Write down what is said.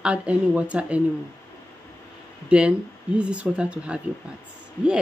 Add any water anymore. Then use this water to have your bath.